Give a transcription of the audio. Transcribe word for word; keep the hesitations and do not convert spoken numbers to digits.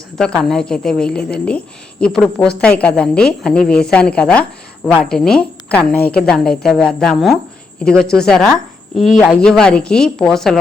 కన్నయ్యకి అయితే వేయలేదండి. ఇప్పుడు పూస్తాయి కదండి, అన్నీ వేశాను కదా, వాటిని కన్నయ్యకి దండ అయితే వేద్దాము. ఇదిగో చూసారా, ఈ అయ్యవారికి పూసలు.